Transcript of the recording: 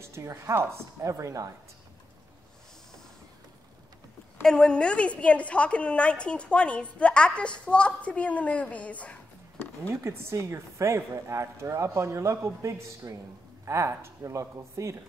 To your house every night. And when movies began to talk in the 1920s, the actors flocked to be in the movies. And you could see your favorite actor up on your local big screen at your local theater.